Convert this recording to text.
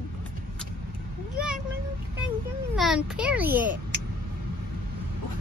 You act like you can't give me none, period.